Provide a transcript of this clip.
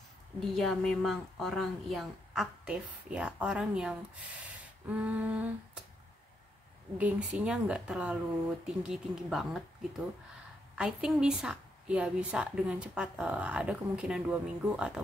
Dia memang orang yang aktif ya, orang yang gengsinya nggak terlalu tinggi-tinggi banget gitu. I think bisa ya, bisa dengan cepat, ada kemungkinan 2 minggu atau.